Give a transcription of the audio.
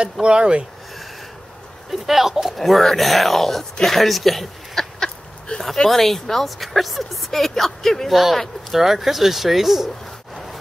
Where are we? In hell. We're in hell. I'm just kidding. Not funny. It smells Christmassy. I'll give you that. There are Christmas trees. Ooh.